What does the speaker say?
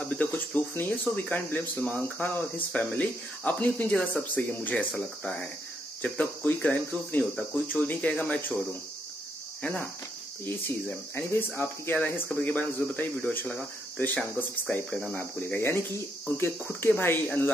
अभी तक कुछ प्रूफ नहीं है, so we can't blame Salman Khan और his family. अपनी अपनी जगह सब सही है, मुझे ऐसा लगता है। जब तक कोई क्राइम प्रूफ नहीं होता, कोई चोर नहीं कहेगा मैं चोर हूँ, है ना। तो ये चीज है। एनीवेज, आपकी क्या राय है इस खबर के बारे में जरूर बताइए। वीडियो अच्छा लगा तो इस चैनल को सब्सक्राइब करना ना भूलिएगा। यानी कि उनके खुद के भाई अनुराग।